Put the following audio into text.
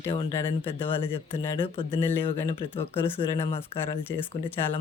ఉంటాడని పెద్దవాళ్ళు చెప్తున్నాడు. పొద్దున్నే లేవగానే ప్రతి ఒక్కరూ సూర్య నమస్కారాలు చేసుకుంటే చాలా.